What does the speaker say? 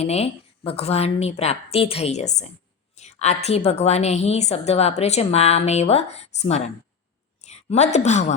એને ભગવાનની પ્રાપ્તિ થઈ જશે. આથી ભગવાને અહીં શબ્દ વાપર્યો છે મામેવ સ્મરણ. મદભાવમ.